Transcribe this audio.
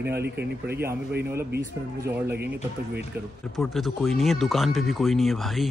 वाली करनी पड़ेगी। आमिर भाई ने बोला 20 मिनट मुझे और लगेंगे, तब तक वेट करो। एयरपोर्ट पे तो कोई नहीं है, दुकान पे भी कोई नहीं है भाई।